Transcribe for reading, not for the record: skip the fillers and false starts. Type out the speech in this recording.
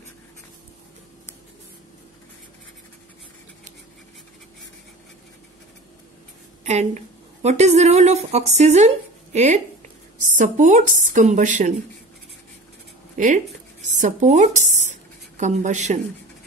And what is the role of oxygen? It supports combustion. It supports combustion.